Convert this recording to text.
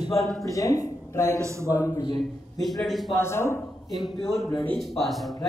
Valve present? Tricuspid valve present. Which blood is pass out? Impure blood is pass out, right?